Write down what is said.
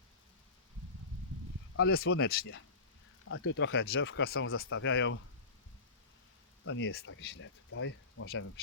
Ale słonecznie. A tu trochę drzewka są, zastawiają. To nie jest tak źle tutaj. Możemy.